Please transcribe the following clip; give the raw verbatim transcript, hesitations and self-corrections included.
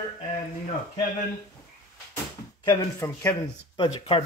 And you know, Kevin, Kevin from Kevin's Budget Car.